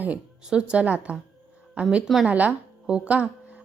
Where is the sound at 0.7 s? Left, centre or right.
Right.